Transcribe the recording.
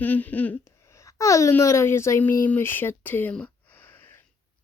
Ale na razie zajmijmy się tym.